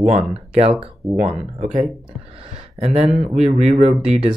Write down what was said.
1, calc1, okay? And then we rewrote the